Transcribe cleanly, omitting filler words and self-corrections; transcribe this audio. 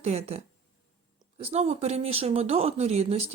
Знову перемішуємо до однорідності.